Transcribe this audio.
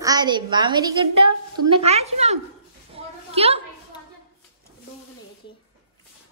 अरे वाह मेरी गुड्डो, तुमने खाया शिवांग? क्यों? भूख नहीं थी।